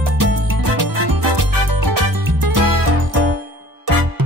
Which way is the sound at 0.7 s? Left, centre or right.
Right.